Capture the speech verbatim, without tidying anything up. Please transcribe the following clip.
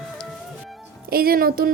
এই যে নতুন।